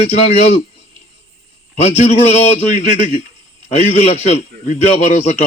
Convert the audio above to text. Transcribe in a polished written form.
ఇచ్చినాను కాదు, పంచింది కూడా కావచ్చు ఇంటింటికి 5 లక్షలు విద్యా భరోసా.